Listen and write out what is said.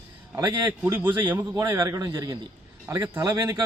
అలాగే కుడి భుజ ఎముక కూడా విరగడం జరిగింది. అలాగే తల వెనుక